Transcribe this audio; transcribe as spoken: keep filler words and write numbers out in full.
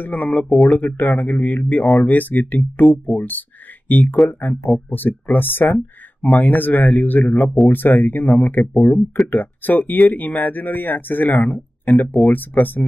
നമ്മൾ പോള് കിട്ടുകയാണെങ്കിൽ we will be always getting two poles, equal and opposite, plus and minus വാല്യൂസിലുള്ള Poles ആയിരിക്കും നമ്മൾക്ക് എപ്പോഴും കിട്ടുക. സോ ഈ ഒരു ഇമാജിനറി ആക്സിസിലാണ് എന്റെ പോൾസ് പ്രസന്റ്.